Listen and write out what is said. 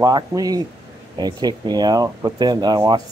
Blocked me and kicked me out. But then I watched.